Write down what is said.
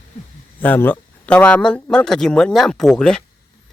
งามเนาะแต่ว่ามันก็สิเหมือนยามปลูกเด้